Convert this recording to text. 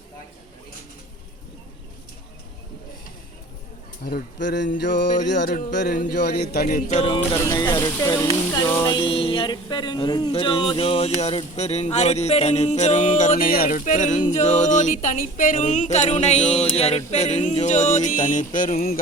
அருட்பெருஞ்சோதி அருட்பெருஞ்சோதி தனிப்பெருங்கருணை அருட்பெருஞ்சோதி அருட்பெருஞ்சோதி அருட்பெருஞ்சோதி தனிப்பெருங்கருணை அருட்பெருஞ்சோதி தனிப்பெருங்கருணை அருட்பெருஞ்சோதி தனிப்பெருங்க.